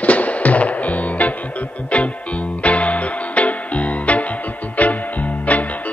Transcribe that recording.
(no speech)